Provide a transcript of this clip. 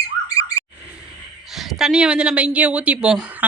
தண்ணியை வந்து நம்ம இங்கேயே ஊற்றிப்போம்.